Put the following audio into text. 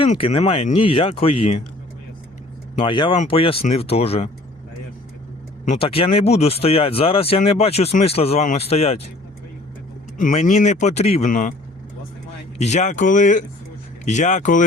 Зупинки немає ніякої. Ну, а я вам пояснив теж. Ну так я не буду стояти. Зараз я не бачу смысла з вами стояти. Мені не потрібно. У вас немає Я коли.